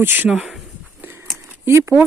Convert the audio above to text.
Зручно. І по